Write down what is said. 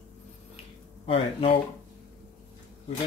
All right, now we're going